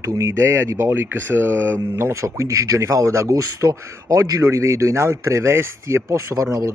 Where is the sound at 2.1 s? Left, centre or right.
Right.